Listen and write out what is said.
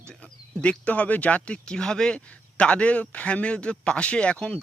দেখতে হবে যাতে কিভাবে তাদের ফ্যামিলিদের পাশে এখন।